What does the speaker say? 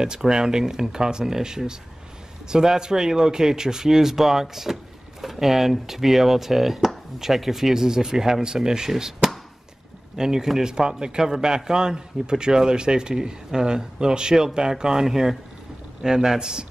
It's grounding and causing issues. So that's where you locate your fuse box and to be able to check your fuses if you're having some issues. And you can just pop the cover back on, you put your other safety little shield back on here, and that's